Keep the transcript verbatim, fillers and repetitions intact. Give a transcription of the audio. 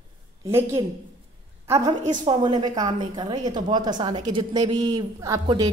लेकिन अब हम इस फॉर्मूले में काम नहीं कर रहे, ये तो बहुत आसान है कि जितने भी आपको डेट।